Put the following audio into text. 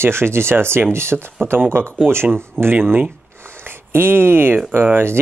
Все 60-70, потому как очень длинный. И здесь